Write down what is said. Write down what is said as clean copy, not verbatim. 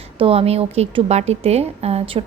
তো আমি ওকে একটু বাটিতে ছোট্ট।